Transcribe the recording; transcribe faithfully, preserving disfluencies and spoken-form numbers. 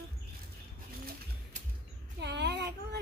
Mẹ đây có.